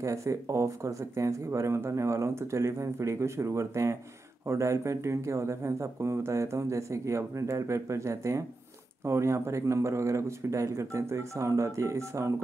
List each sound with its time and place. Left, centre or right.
0.0 s speech: right